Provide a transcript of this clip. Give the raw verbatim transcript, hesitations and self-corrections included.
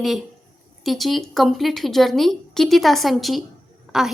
तिची complete journey किती तासांची आहे?